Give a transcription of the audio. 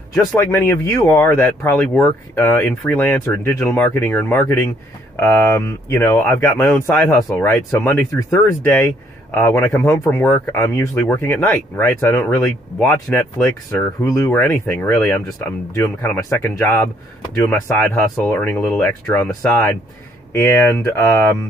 Just like many of you are that probably work in freelance or in digital marketing or in marketing, I've got my own side hustle, right? So Monday through Thursday, when I come home from work, I'm usually working at night, right? So I don't really watch Netflix or Hulu or anything, really. I'm doing kind of my second job, doing my side hustle, earning a little extra on the side. And